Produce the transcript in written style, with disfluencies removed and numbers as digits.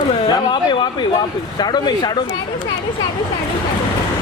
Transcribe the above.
वहाँ पे, वहाँ पे, वहाँ पे, शैडो में, शैडो में। Shadow, shadow, shadow, shadow, shadow.